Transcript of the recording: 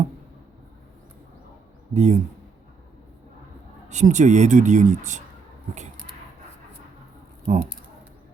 니은. 심지어 얘도 니은 있지. 이렇게.